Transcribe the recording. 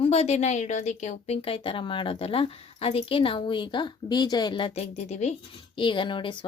ತುಂಬ ದಿನ ಇಡೋದಕ್ಕೆ ಉಪ್ಪಿನಕಾಯಿ ಥರ ಮಾಡೋದಲ್ಲ, ಅದಕ್ಕೆ ನಾವು ಈಗ ಬೀಜ ಎಲ್ಲ ತೆಗೆದಿದ್ದೀವಿ. ಈಗ ನೋಡಿ.